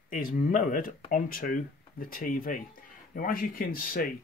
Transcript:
is mirrored onto the TV. Now, as you can see,